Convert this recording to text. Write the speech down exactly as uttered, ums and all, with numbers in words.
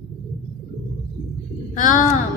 हाँ।